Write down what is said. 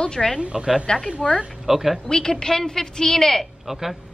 Children. Okay. That could work. Okay. We could PEN15 it. Okay.